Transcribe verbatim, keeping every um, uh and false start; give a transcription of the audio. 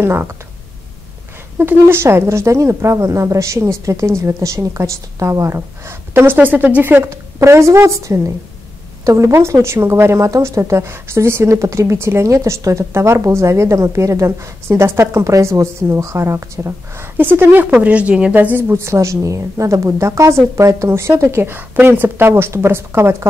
Акт. Но это не лишает гражданина права на обращение с претензией в отношении качества товаров. Потому что если это дефект производственный, то в любом случае мы говорим о том, что, это, что здесь вины потребителя нет, и что этот товар был заведомо передан с недостатком производственного характера. Если это мехповреждение, да, здесь будет сложнее, надо будет доказывать, поэтому все-таки принцип того, чтобы распаковать